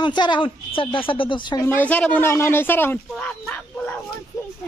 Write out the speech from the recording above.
Sir এখন sir দা sir দা শাশুড়ি মা স্যার বোন না স্যার এখন।